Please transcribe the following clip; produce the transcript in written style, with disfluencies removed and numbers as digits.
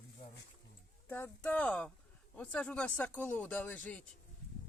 Та да. Оце ж у нас вся колода лежить.